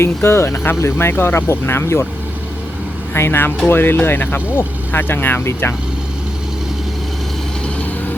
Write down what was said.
ริงเกอร์นะครับ หรือไม่ก็ระบบน้ำหยด ให้น้ำกล้วยเรื่อยๆนะครับ โอ้ถ้าจะงามดีจัง